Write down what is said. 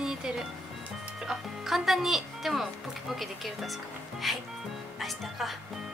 似てる。あ、簡単にでもポキポキできる。確か。はい、明日か。